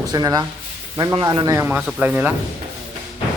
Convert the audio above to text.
Buksan na lang. May mga ano na yung mga supply nila.